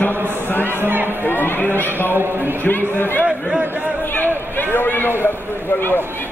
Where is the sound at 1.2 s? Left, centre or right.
Left.